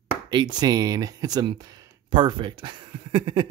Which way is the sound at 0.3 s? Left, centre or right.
Centre.